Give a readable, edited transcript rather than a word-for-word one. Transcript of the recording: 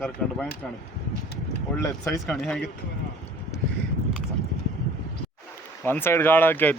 ಕರ್ಕೊಂಡು ಬಂದ್ ಕಾಣಿ, ಒಳ್ಳೆ ಸೈಜ್ ಕಾಣಿ ಹೇಗಿತ್ತು. ಒಂದ್ ಸೈಡ್ ಗಾಳ ಹಾಕಿ.